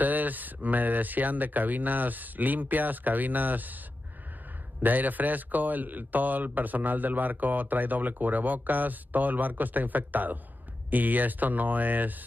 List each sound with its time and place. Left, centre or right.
0.0 s speech: right
4.8 s speech: right